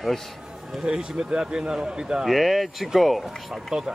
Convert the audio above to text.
Y si mete la pierna al hospital. Bien, chico. Saltota.